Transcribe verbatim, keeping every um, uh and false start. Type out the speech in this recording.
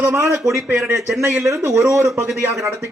அற்புதமான கொடிப்பேரணியை சென்னையிலிருந்து ஒரு ஒரு பகுதியாக நடத்தி.